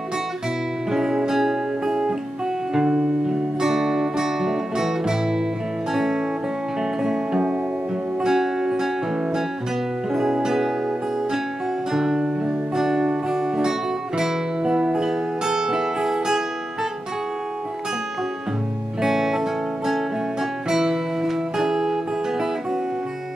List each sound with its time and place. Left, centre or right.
0.9 s music: centre
11.9 s music: centre
18.9 s music: centre
20.7 s music: centre